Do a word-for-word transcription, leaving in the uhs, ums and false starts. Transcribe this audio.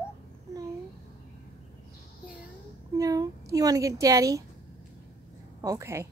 No. No. No. You want to get Daddy? Okay.